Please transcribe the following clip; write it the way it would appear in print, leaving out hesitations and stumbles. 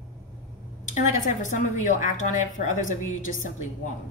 And like I said, for some of you, you'll act on it. For others of you, you just simply won't.